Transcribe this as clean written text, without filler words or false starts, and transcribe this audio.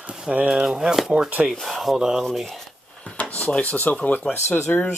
And have more tape. Hold on, let me slice this open with my scissors.